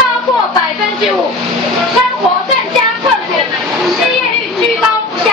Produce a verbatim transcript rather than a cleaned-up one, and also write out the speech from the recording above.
超过百分之五，生活更加困苦，失业率居高不下。